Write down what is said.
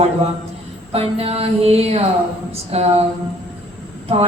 वाढवा. पण हे.